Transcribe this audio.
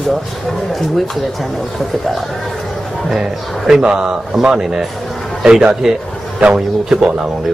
တော့ဒီ Wave ဆိုတဲ့ channel ကိုထုတ်ဖြစ်သွားတာပါ။ အဲ့မှာအမအနေနဲ့ editor ဖြစ်တာဝန်ယူမှုဖြစ်ပေါ်လာပုံလေး။